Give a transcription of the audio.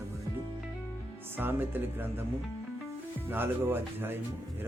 నుండి సామెతల గ్రంథము 4వ అధ్యాయము.